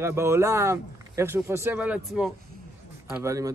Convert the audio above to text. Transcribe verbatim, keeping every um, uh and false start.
בעולם, איך שהוא חושב על עצמו. אבל אם